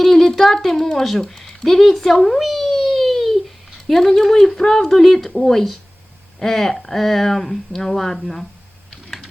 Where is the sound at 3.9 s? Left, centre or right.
Centre.